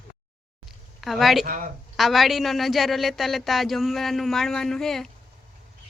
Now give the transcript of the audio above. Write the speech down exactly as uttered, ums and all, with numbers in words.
આ વાડી આ વાડીનો નજારો લેતા લેતા આ જમવાનું માણવાનું હે.